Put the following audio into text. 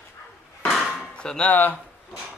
So now.